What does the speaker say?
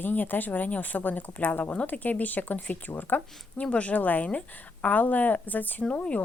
Я теж варення особо не купляла. Воно таке більше конфітюрка, ніби желейне, але за ціною.